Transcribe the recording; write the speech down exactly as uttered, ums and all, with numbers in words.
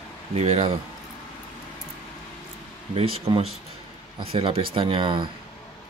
Liberado. ¿Veis cómo es, hace la pestaña?